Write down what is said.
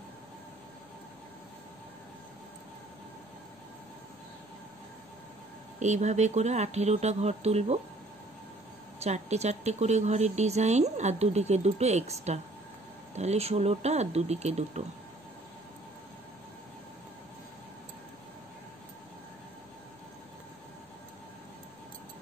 এইভাবে করে 18টা ঘর তুলব, চারটে চারটে করে ঘরের ডিজাইন আর দুদিকে দুটো এক্সট্রা, তাহলে 16টা আর দুদিকে দুটো।